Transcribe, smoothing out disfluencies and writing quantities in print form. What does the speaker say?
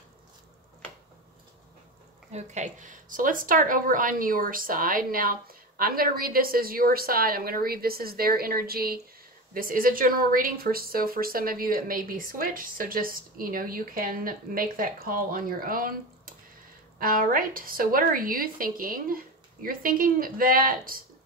Okay, so let's start over on your side. Now, I'm going to read this as your side. I'm going to read this as their energy. This is a general reading, so for some of you it may be switched. So just, you know, you can make that call on your own. All right, so what are you thinking? You're thinking that